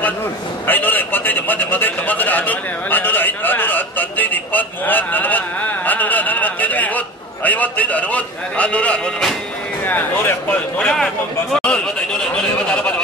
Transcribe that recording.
525, 80, 85, 90, 600, 605, 610, 15, 20, 30, 40, 645, 50, 55, 60, 660 ರೂಪಾಯಿ. 170, 170, 500, 550, 60.